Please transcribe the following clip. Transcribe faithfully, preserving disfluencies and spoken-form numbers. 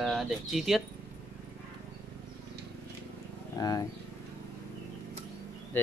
Để chi tiết. À.